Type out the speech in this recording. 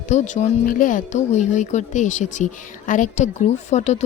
জন মিলে এত হৈ হৈ করতে এসেছি। আর একটা গ্রুপ ফটো।